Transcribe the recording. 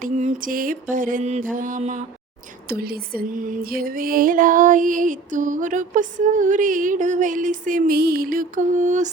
పరంధామ. తొలి సంధ్య వేళాయే తూరుపు సూర్యుడు వెలిసి మేలుకో.